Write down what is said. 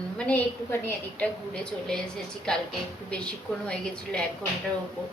মানে একটুখানি এদিকটা ঘুরে চলে এসেছি। কালকে একটু বেশিক্ষণ হয়ে গেছিলো, 1 ঘন্টার ওপর।